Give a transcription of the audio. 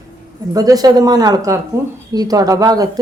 80% ആൾക്കാർക്കും ഈ തുടഭാഗത്ത്.